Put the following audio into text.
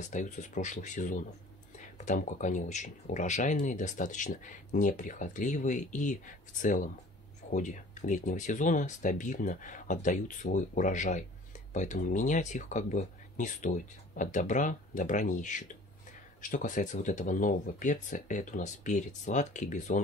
Остаются с прошлых сезонов, потому как они очень урожайные, достаточно неприхотливые и в целом в ходе летнего сезона стабильно отдают свой урожай. Поэтому менять их как бы не стоит. От добра добра не ищут. Что касается вот этого нового перца, это у нас перец сладкий бизон.